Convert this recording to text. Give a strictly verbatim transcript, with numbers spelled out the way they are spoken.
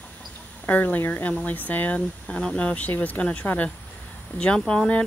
Earlier, Emily said. I don't know if she was gonna try to jump on it.